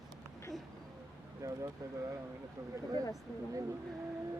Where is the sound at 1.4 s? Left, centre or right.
Right.